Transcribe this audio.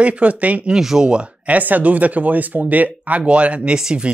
Whey protein enjoa? Essa é a dúvida que eu vou responder agora nesse vídeo.